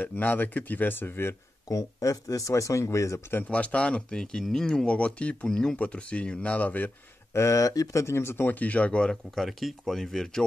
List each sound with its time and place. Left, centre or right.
0.0 s speech: left
1.7 s speech: left
3.3 s speech: centre
7.3 s speech: left; by 10.4 s centre